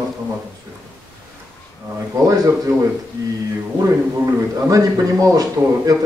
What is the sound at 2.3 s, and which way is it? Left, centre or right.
Speech, right.